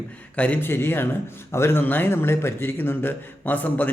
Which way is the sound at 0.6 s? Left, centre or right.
Left.